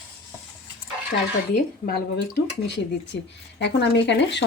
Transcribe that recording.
চালটা দিয়ে ভালোভাবে একটু মিশিয়ে দিচ্ছি। এখন আমি এখানে